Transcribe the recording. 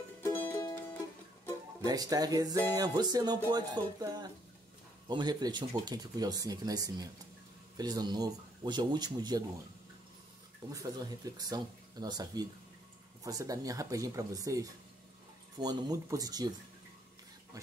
Nesta resenha você não pode faltar. Vamos refletir um pouquinho aqui com o Gelsinho aqui Nascimento. Feliz ano novo, hoje é o último dia do ano. Vamos fazer uma reflexão da nossa vida. Vou fazer da minha rapidinho para vocês. Foi um ano muito positivo. Mas